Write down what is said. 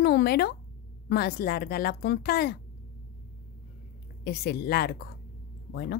Número, más larga la puntada. Es el largo. Bueno.